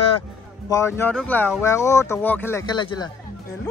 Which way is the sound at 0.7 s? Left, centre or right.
Centre.